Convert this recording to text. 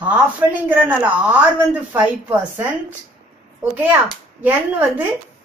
ஹாஃபலிங்கிறனால R வந்து 5%, ஓகேயா? என் வந்து